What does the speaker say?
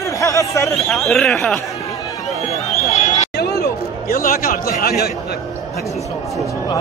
الربحه غصة الربحه الربحه. يا والو يلا هاكا عبد الله، هاك هاك هاك.